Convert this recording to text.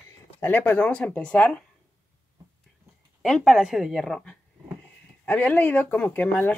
Sale, pues vamos a empezar. El Palacio de Hierro. Había leído como que malas